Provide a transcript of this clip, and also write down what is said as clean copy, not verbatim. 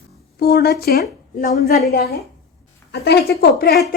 पूर्ण चेन लावून झालेली आहे. आता ह्याचे कोपरे आहेत ते.